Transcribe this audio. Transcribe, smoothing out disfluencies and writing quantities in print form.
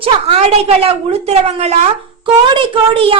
ஆடைகளை உடுத்துறவங்களா கோடி கோடியா.